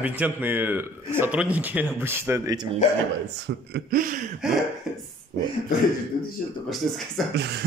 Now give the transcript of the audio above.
Компетентные сотрудники обычно этим не занимаются. Подожди, что ты сейчас только что сказал?